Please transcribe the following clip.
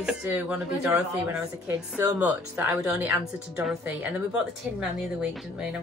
Used to want to be Dorothy when I was a kid so much that I would only answer to Dorothy. And then we bought the Tin Man the other week, didn't we? And I've